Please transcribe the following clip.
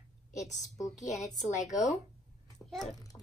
It's spooky and it's Lego. Yep.